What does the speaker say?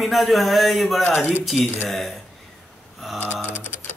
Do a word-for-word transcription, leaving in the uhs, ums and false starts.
पीना जो है ये बड़ा अजीब चीज़ है। आ,